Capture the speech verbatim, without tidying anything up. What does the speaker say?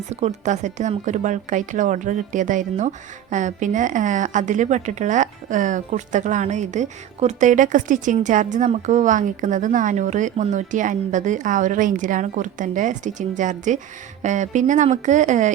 Kurta set നമുക്കൊരു ബൾക്കായിട്ടുള്ള order കിട്ടിയതായിരുന്നു. പിന്നെ അതിൽ പെട്ടിട്ടുള്ള കുർത്തകളാണ് ഇത്. കുർത്തയുടെ ഒക്കെ സ്റ്റിച്ചിങ് ചാർജ് നമുക്ക് വാങ്ങിക്കുന്നത് നാനൂറ് മുന്നൂറ്റി അൻപത് ആ ഒരു റേഞ്ചിലാണ് കുർത്തന്റെ സ്റ്റിച്ചിങ് ചാർജ്. പിന്നെ നമുക്ക്.